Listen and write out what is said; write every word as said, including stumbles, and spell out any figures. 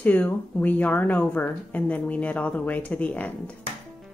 Two, we yarn over, and then we knit all the way to the end.